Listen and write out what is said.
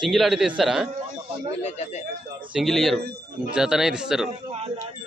Single అడిగితే ఇస్తారా? Single year జతనైతే ఇస్తారు.